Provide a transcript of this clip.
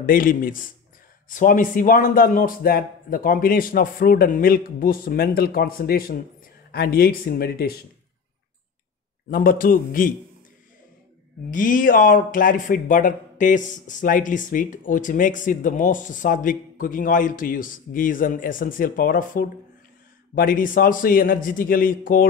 Daily meals. Swami Sivananda notes that the combination of fruit and milk boosts mental concentration and aids in meditation. Number 2, ghee. Ghee or clarified butter tastes slightly sweet, which makes it the most sattvic cooking oil to use. Ghee is an essential power of food, but it is also energetically cold.